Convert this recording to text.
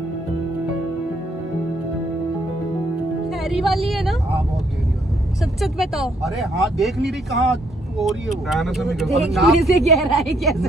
गहरी वाली है ना? हाँ बहुत गहरी वाली। सच सच बताओ। अरे हाँ देख नहीं रही कहाँ हो रही है वो। डायनासोर निकल देखने से गहरा है कैसे?